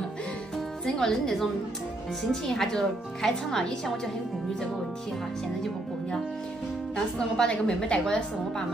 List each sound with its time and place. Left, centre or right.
0.8 s a woman's voice: centre
7.2 s a woman's voice: centre